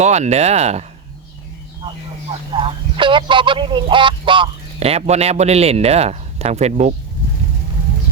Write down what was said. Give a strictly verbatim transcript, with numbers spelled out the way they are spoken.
ก้อนเด้อ เฟซบ่บ่ได้ลินแอปบ่ แอปบ่แอปบ่ได้เล่นเด้อทาง Facebook.